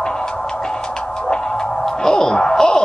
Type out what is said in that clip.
Oh!